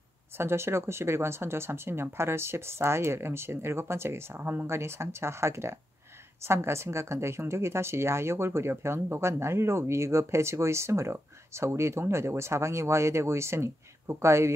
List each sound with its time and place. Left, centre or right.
0.4 s a woman's voice: right